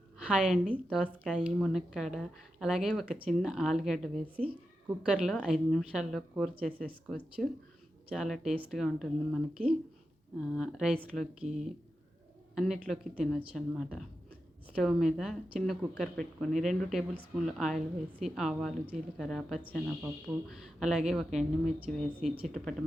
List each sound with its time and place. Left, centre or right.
0.2 s a woman's voice: centre
10.5 s a woman's voice: centre
12.5 s a woman's voice: centre